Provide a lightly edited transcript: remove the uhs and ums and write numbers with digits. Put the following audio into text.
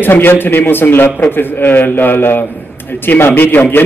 También tenemos en el tema medio ambiente.